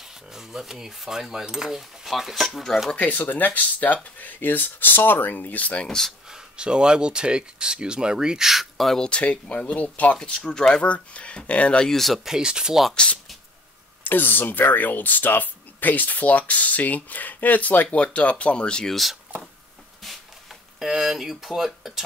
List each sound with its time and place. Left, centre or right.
0.3 s speech: centre
2.4 s speech: centre
3.0 s speech: left
5.9 s speech: centre
6.3 s speech: centre
9.0 s speech: left
10.2 s speech: centre
11.8 s speech: centre
12.3 s speech: centre
12.9 s speech: left
14.0 s speech: left; by 18.9 s centre
18.9 s speech: centre
20.8 s speech: centre